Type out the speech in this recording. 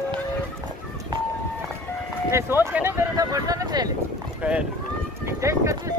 ये सोच के ना मेरे साथ बढ़ना ना चले। खैर। टेस्ट करते।